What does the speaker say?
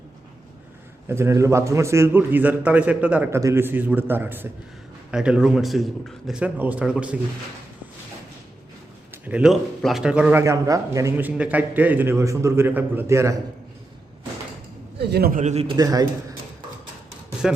এই জন্য এটা হলো বাথরুমের সুইচ বোর্ড, গিজারের তার আছে একটা, আর একটা দিলে সুইচ বোর্ডের তার আসছে। আর এটা হলো রুমের সুইচ বোর্ড। দেখছেন অবস্থাটা করছে কি? এটা হলো প্লাস্টার করার আগে আমরা গ্যানিং মেশিনটা কাটতে এই জন্য এভাবে সুন্দর করে পাইপগুলো দিয়ে রাখি। এই জন্য আপনারা যদি একটু দেখাই, দেখছেন?